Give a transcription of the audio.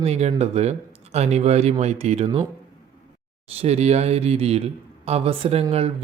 നീങ്ങേണ്ടത് അനിവാര്യമായി തീരുന്നു. ശരിയായ രീതിയിൽ അവസരങ്ങൾ.